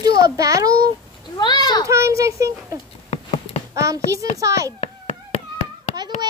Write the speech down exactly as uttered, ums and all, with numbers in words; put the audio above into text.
Do a battle sometimes, I think. Um, he's inside. By the way.